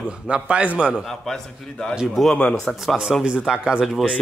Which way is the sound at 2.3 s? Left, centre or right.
Centre.